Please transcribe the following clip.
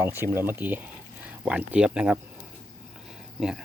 ลองชิมแล้วเมื่อกี้ หวานเจี๊ยบนะครับ เนี่ย